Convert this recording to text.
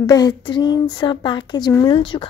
बेहतरीन सा पैकेज मिल चुका।